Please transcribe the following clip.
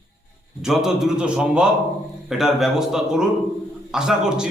যত দ্রুত সম্ভব এটার ব্যবস্থা করুন। আশা করছি।